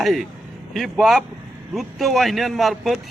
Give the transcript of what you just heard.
आहे. ही बाब वृत्तवाहिन्यांमार्फत.